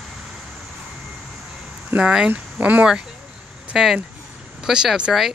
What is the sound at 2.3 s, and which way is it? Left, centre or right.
Speech, right.